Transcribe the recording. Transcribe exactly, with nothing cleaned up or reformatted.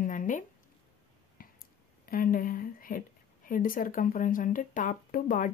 అండి. And head head circumference అంటే top to bottom.